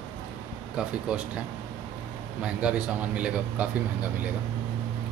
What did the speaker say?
काफ़ी कॉस्ट है, महंगा भी सामान मिलेगा, काफ़ी महंगा मिलेगा।